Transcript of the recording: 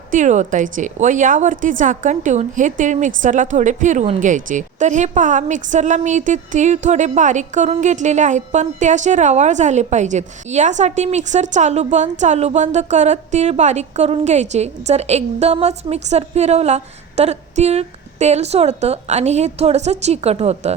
तीळ ओतायचे व यावरती झाकण ठेवून हे तीळ मिक्सरला थोडे फिरवून घ्यायचे. तर हे पहा, मिक्सरला मी इथे तीळ थोडे बारीक करून घेतलेले आहेत, पण ते असे रवाळ झाले पाहिजेत. यासाठी मिक्सर चालू बंद चालू बंद करत तीळ बारीक करून घ्यायचे. जर एकदमच मिक्सर फिरवला तर तीळ तेल सोडतं आणि हे थोडंसं चिकट होतं.